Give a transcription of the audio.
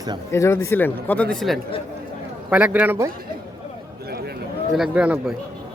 এই জন্য দিছিলেন, কত দিছিলেন? কয় লাখ 92? 2 লাখ 92।